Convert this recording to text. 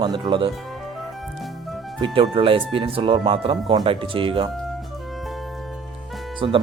വന്നിട്ടുള്ളത്. Fit ഔട്ടിലുള്ള experience ഉള്ളവർ മാത്രം കോൺടാക്റ്റ് ചെയ്യുക. സ്വന്തം.